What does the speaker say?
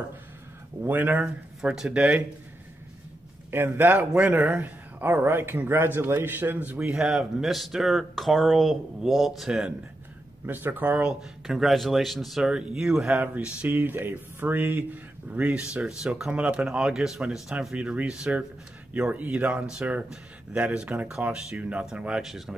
Winner for today. And that winner, all right, congratulations. We have Mr. Carl Walton. Mr. Carl, congratulations, sir. You have received a free research. So coming up in August, when it's time for you to research your EDON, sir, that is going to cost you nothing. Well, actually, it's going to